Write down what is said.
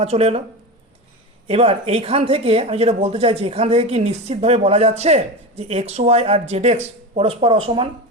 চলে এলো। এবার এইখান থেকে আমি যেটা বলতে চাইছি, এখান থেকে কি নিশ্চিতভাবে বলা যাচ্ছে যে এক্স ওয়াই আর জেড এক্স পরস্পর অসমান?